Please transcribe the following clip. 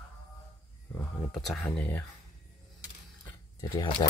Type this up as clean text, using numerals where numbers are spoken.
Nah, ini pecahannya ya. Jadi hati-hati.